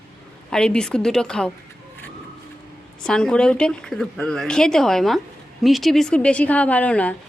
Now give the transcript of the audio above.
আর এই বিস্কুট দুটো খাও, স্নান করে উঠে খেতে হয় মা, মিষ্টি বিস্কুট বেশি খাওয়া ভালো না।